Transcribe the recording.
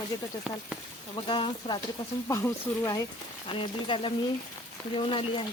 मजेतच असाल. तर बघा, रात्रीपासून पाऊस सुरू आहे आणि अद्विकाला मी घेऊन आली आहे.